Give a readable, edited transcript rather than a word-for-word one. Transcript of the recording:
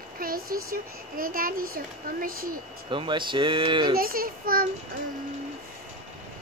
Paisley shoe, and a daddy shoe from a sheet. From my shoes. And this is from.